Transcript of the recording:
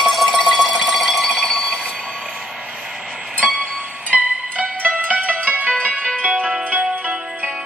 (no speech)